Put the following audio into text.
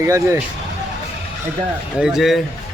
ঠিক আছে, এই যে।